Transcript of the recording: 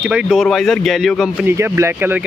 कि भाई door visor Galileo company के ब्लैक कलर के।